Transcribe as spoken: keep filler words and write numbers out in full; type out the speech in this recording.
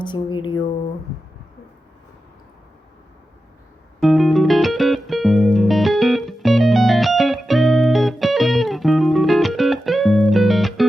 Watching video.